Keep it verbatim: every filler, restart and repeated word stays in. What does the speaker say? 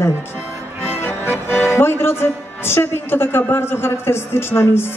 Moi drodzy, Trzebiń to taka bardzo charakterystyczna miejscowość.